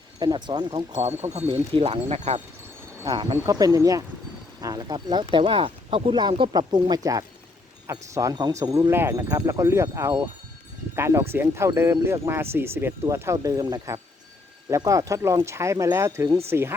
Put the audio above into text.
เป็นอักษรของขอมของเขมรทีหลังนะครับ มันก็เป็นอย่างเนี้ย แล้วครับแล้วแต่ว่าพระคุณรามก็ปรับปรุงมาจาก อักษรของสงฆ์รุ่นแรกนะครับ แล้วก็เลือกเอาการออกเสียงเท่าเดิมเลือกมา 41 ตัวเท่าเดิมนะครับ แล้วก็ทดลองใช้มาแล้วถึง